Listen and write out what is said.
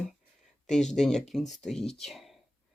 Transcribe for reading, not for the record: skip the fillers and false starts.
Тиждень, як він стоїть.